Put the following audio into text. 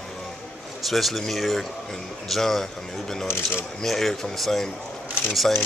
Especially me, Eric, and John. I mean, we've been knowing each other. Me and Eric from the same.